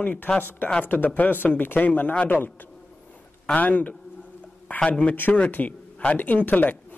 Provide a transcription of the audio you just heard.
Only tasked after the person became an adult and had maturity, had intellect.